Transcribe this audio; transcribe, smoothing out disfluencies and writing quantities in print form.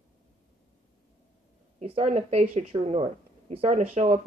You're starting to face your true north. You're starting to show up.